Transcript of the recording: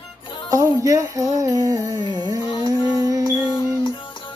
Oh yeah.